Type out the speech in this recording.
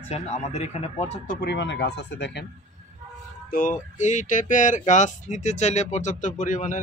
আমাদের এখানে পর্যাপ্ত পরিমাণে গাছ আছে দেখেন। তো এই টাইপের গাছ নিতে চাইলে পর্যাপ্ত পরিমাণের।